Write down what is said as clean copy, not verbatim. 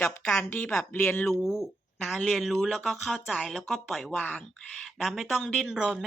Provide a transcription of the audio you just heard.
กับการที่แบบเรียนรู้นะเรียนรู้แล้วก็เข้าใจแล้วก็ปล่อยวางนะไม่ต้องดิ้นรน